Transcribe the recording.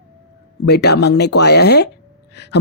बेटा मांगने को आया है।